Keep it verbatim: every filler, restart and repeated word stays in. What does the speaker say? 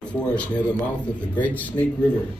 Forest near the mouth of the Great Snake River.